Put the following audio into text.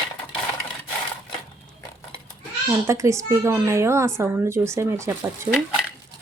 ఎంత క్రిస్పీగా ఉన్నాయో ఆ సౌండ్ చూసే మీరు చెప్పచ్చు.